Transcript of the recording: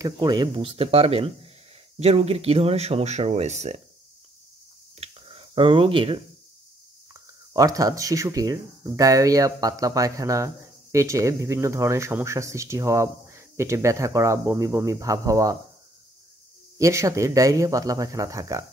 করে বুঝতে পারবেন যে রোগীর কী ধরনের সমস্যা রয়েছে। রোগীর অর্থাৎ শিশুটির ডায়রিয়া, পাতলা পায়খানা, পেটে বিভিন্ন ধরনের সমস্যার সৃষ্টি হওয়া, পেটে ব্যথা করা, বমি বমি ভাব হওয়া, এর সাথে ডায়রিয়া, পাতলা পায়খানা থাকা।